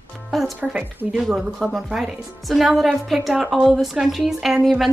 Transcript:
Oh, that's perfect. We do go to the club on Fridays. So now that I've picked out all of the scrunchies and the events